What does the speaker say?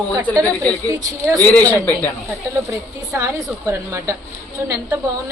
Wholesale కి retail కి కట్టలో ప్రతి చీర సూపర్ అండి. వేరియేషన్ పెట్టాను. కట్టలో ప్రతిసారి సూపర్ అన్నమాట. చూడండి ఎంత బాగున్నాయి.